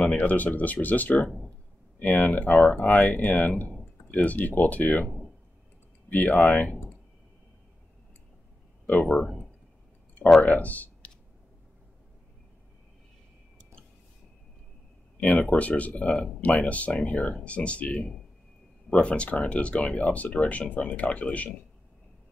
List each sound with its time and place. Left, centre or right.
0.0 s speech: left
6.1 s speech: left
9.1 s speech: centre
10.4 s speech: left
15.1 s speech: left